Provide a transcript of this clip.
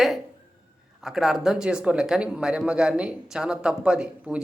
అక్కడ అర్థం చేసుకోవట్లేదు. కానీ మరియమ్మ గారిని చాలా తప్పది పూజ.